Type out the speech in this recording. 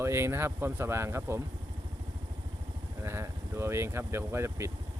เอาเองนะครับความสว่างครับผม นะฮะดูเอาเองครับเดี๋ยวผมก็จะปิด